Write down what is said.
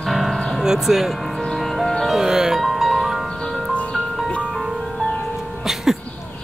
That's it. All right.